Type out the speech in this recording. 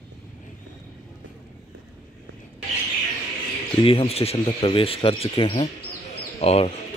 तो ये हम स्टेशन पर प्रवेश कर चुके हैं और।